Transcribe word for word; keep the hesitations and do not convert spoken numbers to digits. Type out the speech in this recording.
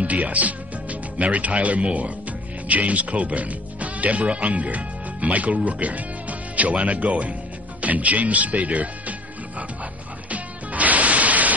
Diaz, Mary Tyler Moore, James Coburn, Deborah Unger, Michael Rooker, Joanna Going, and James Spader. What about my money?